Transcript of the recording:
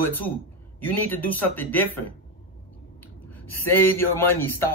it too. You need to do something different. Save your money. Stop.